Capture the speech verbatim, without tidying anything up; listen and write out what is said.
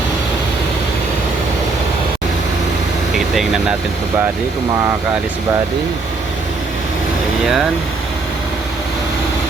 Titingnan natin to, buddy, kung makakaalis, buddy. Ayan.